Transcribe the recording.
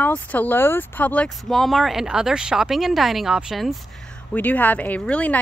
To Lowe's, Publix, Walmart, and other shopping and dining options. We do have a really nice